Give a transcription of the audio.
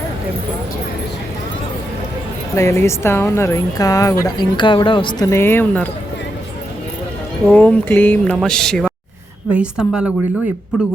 Temple. ఇలా వెలిగిస్తూ ఉన్నారు, ఇంకా కూడా వస్తూనే ఉన్నారు. ఓం క్లీం నమః శివ. 1000 స్తంభాల గుడిలో ఎప్పుడు.